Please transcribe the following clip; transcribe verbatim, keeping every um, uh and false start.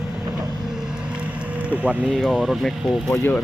ทุกวันนี้ก็รถแมคโครก็เยอะ